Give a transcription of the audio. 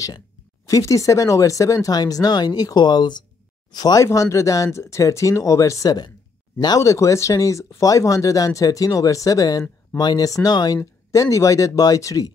57 over 7 times 9 equals 513 over 7. Now the question is 513 over 7 minus 9, then divided by 3.